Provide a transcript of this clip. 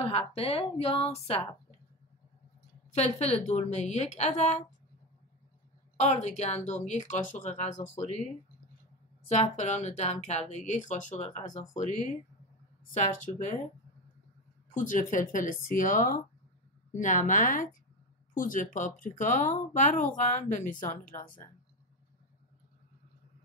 حبه یا 3 حبه، فلفل دلمه 1 عدد، آرد گندم 1 قاشق غذاخوری، زعفران دم کرده 1 قاشق غذاخوری، سرچوبه، پودر فلفل سیاه، نمک، پودر پاپریکا و روغن به میزان لازم.